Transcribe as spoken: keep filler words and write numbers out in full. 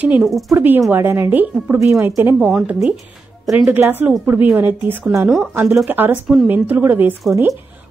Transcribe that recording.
నేను ఉప్పుడు బియ్యం వాడానండి. ఉప్పుడు బియ్యం అయితేనే బాగుంటుంది. రెండు గ్లాసులు ఉప్పుడు బియ్యం అనేది తీసుకున్నాను. అందులోకి అర స్పూన్ మెంతులు కూడా వేసుకొని